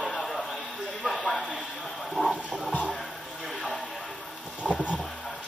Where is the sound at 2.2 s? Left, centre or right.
Left.